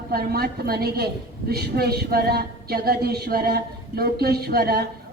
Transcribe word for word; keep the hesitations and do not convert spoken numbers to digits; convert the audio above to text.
ಪರಮಾತ್ಮನಿಗೆ ವಿಶ್ವೇಶ್ವರ, ಜಗದೀಶ್ವರ, ಲೋಕೇಶ್ವರ.